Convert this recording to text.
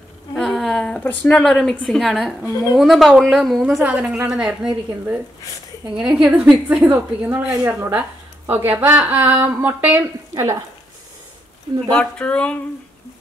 പ്രശ്നമുള്ളൊരു mixing ആണ്. 3 ബൗളിൽ 3 സാധനങ്ങളാണ് നിരന്നിരിക്കുന്നത്. എങ്ങനെയൊക്കെയാണ് മിക്സ് ചെയ്ത് ഒപ്പിക്കുന്നുള്ള കാര്യം അറിഞ്ഞൂടാ. ഓക്കെ, അപ്പൊ മുട്ടയും അല്ല ബട്ടറും.